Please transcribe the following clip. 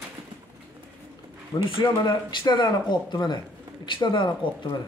Bunisi ham mana ikkita dana qolibdi mana. Ikkita dana qolibdi mana.